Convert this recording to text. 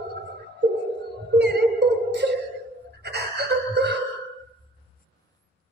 मेरे पुत्र।